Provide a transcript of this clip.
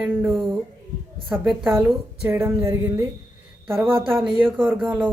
2 సభ్యత్వాలు చేయడం జరిగింది. తర్వాత నియోజకవర్గంలో.